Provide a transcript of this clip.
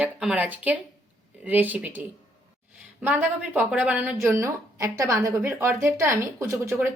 আমার আজকের রেসিপিটি। বাঁধাকপির পকোড়া বানানোর জন্য একটা বাঁধাকপির অর্ধেকটা আমি কুচো কুচো করে।